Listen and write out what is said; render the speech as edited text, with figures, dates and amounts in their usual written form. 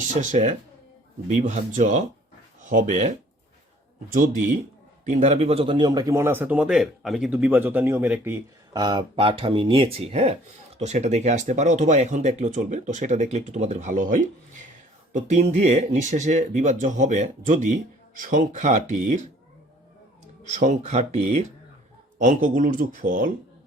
নিঃশেষে বিভাজ্য হবে যদি, তিন দ্বারা বিভাজ্যতার নিয়মটা কি মনে আছে তোমাদের? আমি কিন্তু বিভাজ্যতা নিয়মের একটি পাঠ আমি নিয়েছি, হ্যাঁ, তো সেটা দেখে আসতে পারো অথবা এখন দেখলেও চলবে, তো সেটা দেখলে একটু তোমাদের ভালো হয়। তো 3 দিয়ে নিঃশেষে বিভাজ্য হবে যদি সংখ্যাটির অঙ্কগুলোর যোগফল।